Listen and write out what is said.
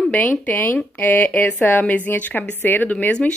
Também tem essa mesinha de cabeceira do mesmo